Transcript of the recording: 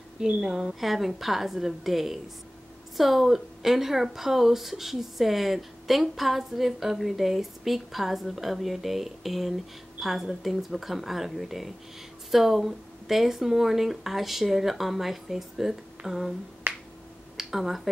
You know, having positive days. So in her post, she said, think positive of your day, speak positive of your day, and positive things will come out of your day. So this morning I shared it on my Facebook,